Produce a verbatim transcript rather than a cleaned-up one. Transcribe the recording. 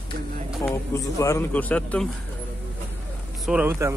Xo'p, kuzovlarini ko'rsatdim. So'rab o'tamiz.